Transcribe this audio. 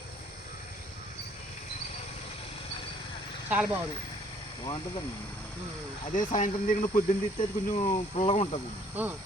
చాలా బాగుంది. బాగుంటుందండి. అదే సాయంత్రం దిగిన పొద్దున్న తీస్తే అది కొంచెం పుల్లగా ఉంటుంది.